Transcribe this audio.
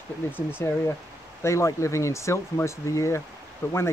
that lives in this area. They like living in silt for most of the year, but when they